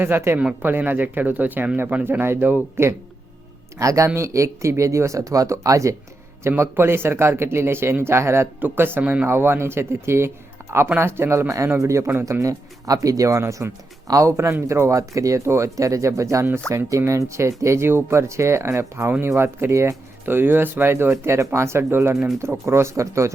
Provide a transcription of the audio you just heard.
સાથે મગફળીના જે ખેડૂતો છે એમને પણ જણાવી દઉં કે આગામી 1થી 2 દિવસ અથવા તો આજે જે મગફળી સરકાર કેટલી લેશે એની જાહેરાત ટૂંક જ સમયમાં આવવાની છે. તેથી આપણા ચેનલમાં એનો વિડીયો પણ હું તમને આપી દેવાનો છું. આ ઉપરાંત મિત્રો, વાત કરીએ તો અત્યારે જે બજારનું સેન્ટિમેન્ટ છે તેજી ઉપર છે અને ભાવની વાત કરીએ તો યુએસ વાયદો અત્યારે 65 ડોલરને મિત્રો ક્રોસ કરતો.